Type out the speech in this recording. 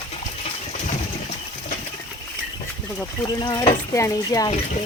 बघा, पूर्ण रस्ते आणि जे आहे ते.